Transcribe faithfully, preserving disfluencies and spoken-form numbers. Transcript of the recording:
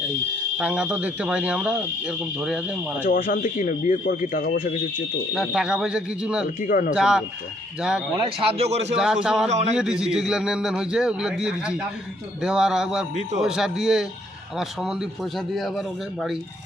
এই টাঙ্গা তো দেখতে পাইনি আমরা, এরকম ধরে আছে মারা। আচ্ছা, অশান্তি কি না বিয়ের পর কি টাকা পয়সা কিছু চেত? না, টাকা পয়সা কিছু না। তাহলে কি কারণে যা অশান্তি করতো? যা অনেক সাহায্য করেছে যা চাওয়ার দিয়ে দিচ্ছি, যেগুলো লেনদেন হয়েছে ওগুলো দিয়ে দিচ্ছি। দেওয়ার একবার পয়সা দিয়ে, আমার সম্বন্ধী পয়সা দিয়ে আবার ওকে বাড়ি।